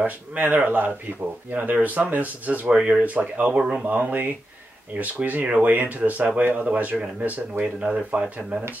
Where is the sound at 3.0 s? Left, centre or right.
Right.